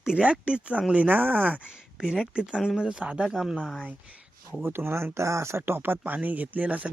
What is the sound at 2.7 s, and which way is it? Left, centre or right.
Speech, centre.